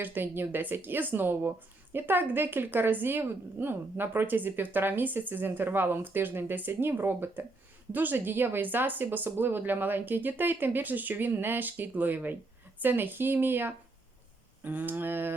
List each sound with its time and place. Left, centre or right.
0.0 s speech: right